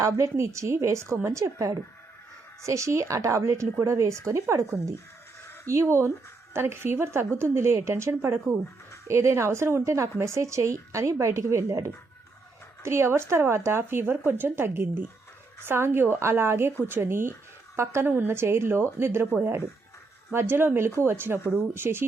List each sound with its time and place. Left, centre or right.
0.0 s speech: right